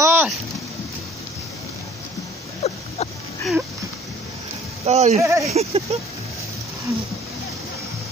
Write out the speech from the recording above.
Ay.